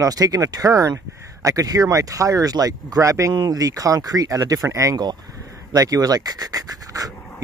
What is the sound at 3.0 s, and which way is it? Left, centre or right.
Speech, right.